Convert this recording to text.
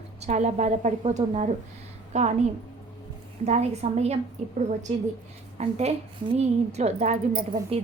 చాలా బాధపడిపోతున్నారు. కానీ దానికి సమయం ఇప్పుడు వచ్చింది. అంటే మీ ఇంట్లో దాగి ఉన్నటువంటి.